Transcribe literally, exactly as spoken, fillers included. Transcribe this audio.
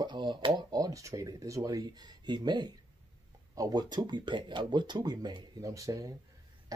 uh, artist traded. This is what he, he made. Or what to be paid, uh, what to be made. You know what I'm saying?